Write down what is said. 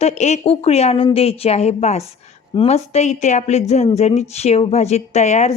एक उकळी आणून द्यायची आहे बास. मस्त इथे आपली झणझणीत शेवभाजी तयार.